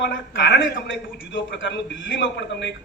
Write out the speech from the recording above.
કારણે તમને એક બહુ જુદો પ્રકારનું દિલ્હીમાં પણ તમને એક.